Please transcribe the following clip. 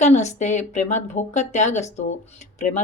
का नसते, प्रेमात भोग का त्याग असतो, प्रेमात.